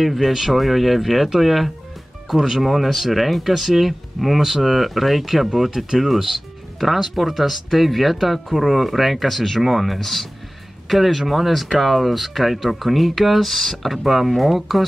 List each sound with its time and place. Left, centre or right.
0.0 s speech: centre
2.3 s speech: centre
2.6 s speech: centre